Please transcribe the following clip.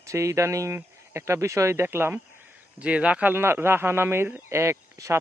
ইদানিং একটা বিষয় দেখলাম যে রাহা নামের এক 7